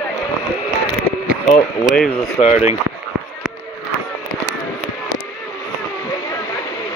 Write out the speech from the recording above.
Oh, waves are starting.